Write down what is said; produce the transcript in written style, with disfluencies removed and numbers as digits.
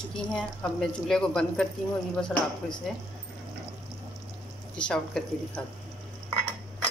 चुकी हैं। अब मैं चूल्हे को बंद करती हूँ अभी बस, और आपको इसे डिश आउट करके दिखाती हूँ।